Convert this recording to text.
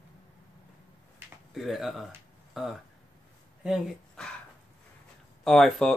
Look at that. Hang it. All right, folks.